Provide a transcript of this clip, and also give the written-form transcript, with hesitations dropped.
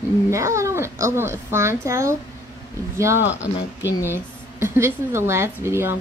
No, I don't want to open with Phonto. Y'all, oh my goodness. This is the last video I'm